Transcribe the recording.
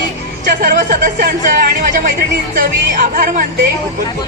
च्या सर्व सदस्यांचं आणि माझ्या मैत्रिणींचं मी आभार मानते.